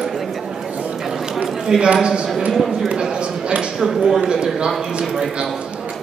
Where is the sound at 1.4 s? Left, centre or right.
Centre.